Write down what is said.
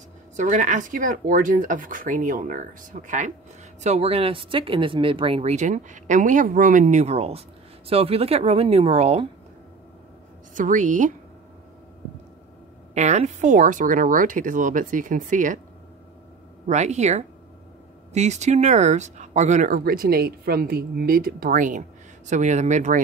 So we're going to ask you about origins of cranial nerves, okay? So we're going to stick in this midbrain region, and we have Roman numerals. So if you look at Roman numeral 3 and 4, so we're going to rotate this a little bit so you can see it right here. These two nerves are going to originate from the midbrain. So we know the midbrain